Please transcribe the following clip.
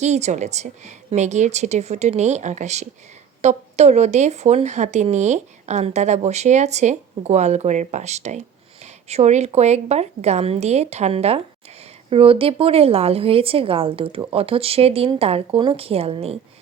চলেছে। মেঘের ছিটেফোঁটা নেই আকাশে। তপ্ত রোদে ফোন হাতে নিয়ে আন্তারা বসে আছে গোয়ালঘরের পাশটায়। শরীর কয়েকবার গাম দিয়ে ঠান্ডা রোদে পড়ে লাল হয়েছে গাল দুটো, অথচ সেদিন তার কোনো খেয়াল নেই।